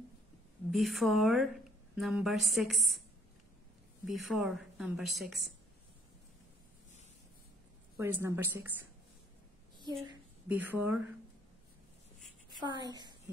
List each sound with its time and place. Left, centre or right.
0.7 s a woman's voice: centre
4.2 s a woman's voice: centre
8.0 s a woman's voice: centre
10.0 s speech: centre
12.5 s a woman's voice: centre